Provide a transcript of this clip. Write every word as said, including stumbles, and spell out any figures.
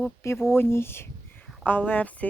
Півоній, але все.